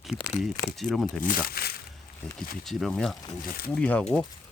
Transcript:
깊이 이렇게 찌르면 됩니다. 예, 깊이 찌르면 이제 뿌리하고.